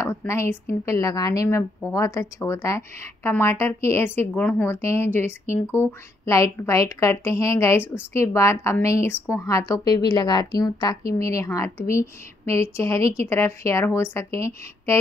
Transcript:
उतना ही स्किन पे लगाने में बहुत अच्छा होता है। टमाटर के ऐसे गुण होते हैं जो स्किन को लाइट वाइट करते हैं गाइस। उसके बाद अब मैं इसको हाथों पे भी लगाती हूँ ताकि मेरे हाथ भी मेरे चेहरे की तरह फेयर हो सकें। गाइस।